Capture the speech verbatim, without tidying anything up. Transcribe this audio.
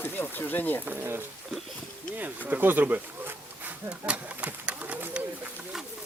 Чи вже ні? Тако зроби.